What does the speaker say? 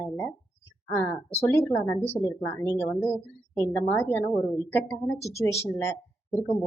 இல்லை. சொல்லியிருக்கலாம், நன்றி சொல்லியிருக்கலாம். நீங்கள் வந்து இந்த மாதிரியான ஒரு இக்கட்டான சுச்சுவேஷனில் இருக்கும்போது.